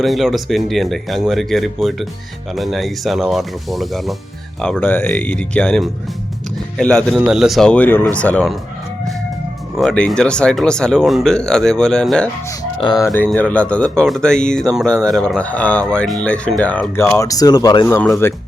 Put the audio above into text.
അവിടെ സ്പെൻഡ് ചെയ്യണ്ടേ അങ്ങ് വരെ കയറി പോയിട്ട്. കാരണം നൈസാണ് ആ വാട്ടർഫോൾ. കാരണം അവിടെ ഇരിക്കാനും എല്ലാത്തിനും നല്ല സൗകര്യമുള്ളൊരു സ്ഥലമാണ്. ഡേഞ്ചറസ് ആയിട്ടുള്ള സ്ഥലമുണ്ട്, അതേപോലെ തന്നെ ഡേഞ്ചർ അല്ലാത്തത്. ഇപ്പോൾ അവിടുത്തെ ഈ നമ്മുടെ നേരെ പറഞ്ഞ ആ വൈൽഡ് ലൈഫിന്റെ ആ ഗാർഡ്സുകൾ പറയുന്നത് നമ്മൾ.